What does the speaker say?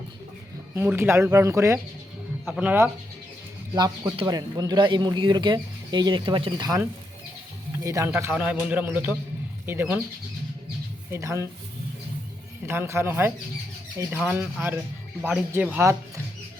মুরগি লালন পালন করে আপনারা লাভ করতে পারেন। বন্ধুরা, এই মুরগিগুলোকে এই যে দেখতে পাচ্ছেন ধান, এই ধানটা খাওয়ানো হয় বন্ধুরা মূলত। এই দেখুন, এই ধান খাওয়ানো হয়। এই ধান আর বাড়ির যে ভাত।